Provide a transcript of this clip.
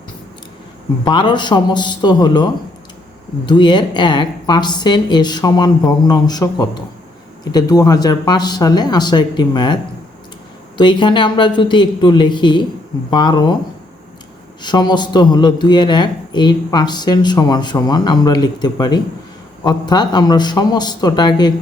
12 সমস্ত হলো 2-এর 1% এর সমান ভগ্নাংশ কত? এটা 2005 সালে আসা একটি ম্যাথ। তো এখানে আমরা যদি একটু লিখি, 12 সমস্ত হলো 2-এর 1, 8% সমান সমান আমরা লিখতে পারি, অর্থাৎ আমরা সমস্তটাকে।